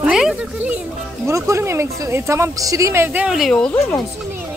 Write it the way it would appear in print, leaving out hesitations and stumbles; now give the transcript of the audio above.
Ne? Brokoli mi yemek istiyorsun? Tamam pişireyim evde öyle ye, olur mu?